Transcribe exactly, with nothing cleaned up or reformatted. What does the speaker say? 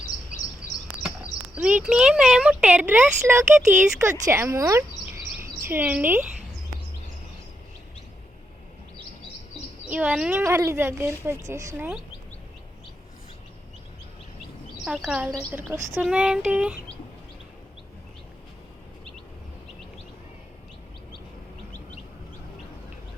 వీటిని మేము టెర్రస్లోకి తీసుకొచ్చాము. చూడండి, ఇవన్నీ మళ్ళీ దగ్గరికి వచ్చేసినాయి. ఆ కాళ్ళ దగ్గరకు వస్తున్నాయేంటి?